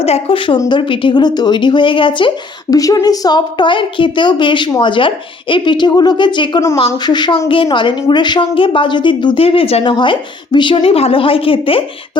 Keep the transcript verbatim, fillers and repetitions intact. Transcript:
দেখো সুন্দর পিঠেগুলো তৈরি হয়ে গেছে, ভীষণই সফট হয় আর খেতেও বেশ মজার। এই পিঠেগুলোকে যে কোনো মাংসের সঙ্গে, নলেন গুড়ের সঙ্গে বা যদি দুধে ভেজানো হয় ভীষণই ভালো হয় খেতে। তো।